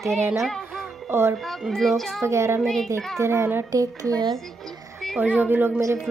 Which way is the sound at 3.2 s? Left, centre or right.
Right.